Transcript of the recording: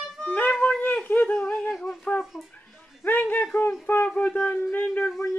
Ven, muñequito, venga con papo. Venga con papo, tan lindo el muñequito.